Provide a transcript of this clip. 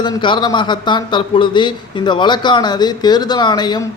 இதன் காரணமாகத்தான் தற்பொழுது இந்த வழக்கானது தேர்தல் ஆணையம்.